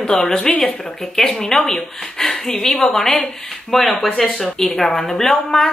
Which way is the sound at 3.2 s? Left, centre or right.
Centre.